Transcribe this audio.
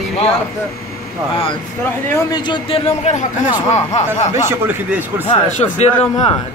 يعرف. تروح ليهم يجوا دير لهم غير هكا. أنا شغل ها ها. باش يقول لك شغل. ها شوف، دير لهم ها.